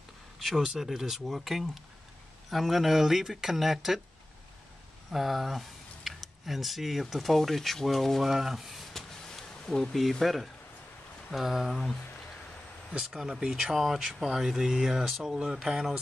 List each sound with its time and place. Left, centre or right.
0.4 s speech: centre
5.1 s speech: centre
8.9 s vehicle: centre
10.2 s speech: centre
13.0 s speech: centre
13.3 s speech: centre